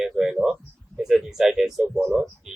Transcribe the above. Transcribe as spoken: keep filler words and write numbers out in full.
ဆိုရင်တော့ insecticidal soap ပေါ့နော်ဒီ။